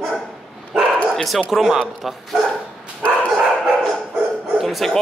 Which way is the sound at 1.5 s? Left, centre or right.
Centre.